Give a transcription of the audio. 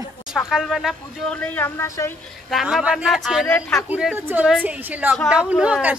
সকালবেলা পুজো হলেই আমরা সেই রান্না বান্না ছেড়ে ঠাকুরের পুজোয় লকডাউন হোক।